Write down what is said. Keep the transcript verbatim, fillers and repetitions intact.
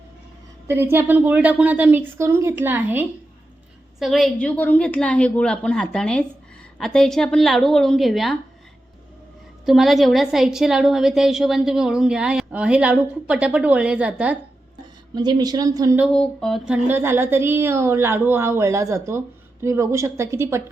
तर इथे आपण गूळ टाकून आता मिक्स करून घेतला आहे, सगळं एकजीव करून घेतला आहे गूळ आपण हातानेच. आता याचे आपण लाडू वळून घेऊया. तुम्हाला जेवढ्या साईजचे लाडू हवे त्या हिशोबाने तुम्ही वळून घ्या. हे लाडू खूप पटापट वळले जातात, म्हणजे मिश्रण थंड हो थंड झाला तरी लाडू हा वळला जातो. तुम्ही बघू शकता किती पटकन.